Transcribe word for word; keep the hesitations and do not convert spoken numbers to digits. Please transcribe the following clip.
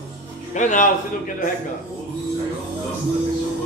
Canal, Sinuquinha do Recanto.